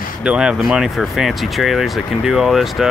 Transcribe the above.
Don't have the money for fancy trailers that can do all this stuff.